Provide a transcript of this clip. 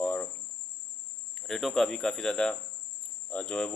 और रेटों का भी काफ़ी ज़्यादा जो है।